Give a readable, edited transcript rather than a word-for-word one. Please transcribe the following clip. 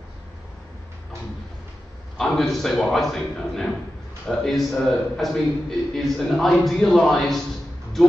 I'm going to say what I think now, is an idealized